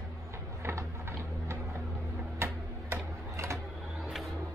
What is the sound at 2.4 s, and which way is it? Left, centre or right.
Tick-tock, right.